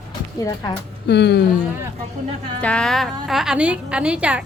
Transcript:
นี่นะคะ ขอบคุณนะคะ จ้าอ่ะอันนี้จาก